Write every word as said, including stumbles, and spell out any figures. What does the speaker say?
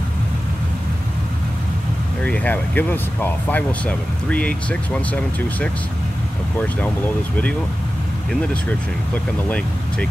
There you have it. Give us a call, five oh seven, three eight six, one seven two six. Of course, down below this video, in the description, click on the link, take